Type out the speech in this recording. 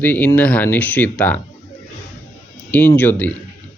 ইন্নাহা নিশ্চয়ই তা, ইন যদি।